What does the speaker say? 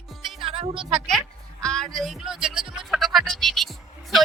তাড়াহুড়ো থাকে। আর এইগুলো যেগুলো যেগুলো ছোটখাটো জিনিস।